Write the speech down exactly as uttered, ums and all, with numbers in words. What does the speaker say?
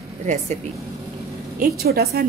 Recipe. एक छोटा सा।